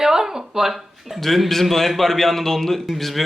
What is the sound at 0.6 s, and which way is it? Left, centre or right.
Speech, centre.